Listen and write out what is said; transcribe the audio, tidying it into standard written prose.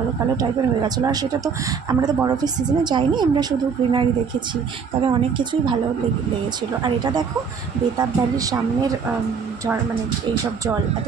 কালো টাইপের হয়ে গেছিলো। আর সেটা তো আমরা তো বরফের সিজনে যাইনি, আমরা শুধু গ্রিনারি দেখেছি, তবে অনেক কিছুই ভালো লেগেছিলো। আর এটা দেখো বেতাব ভ্যালির সামনের মানে এইসব জল এত।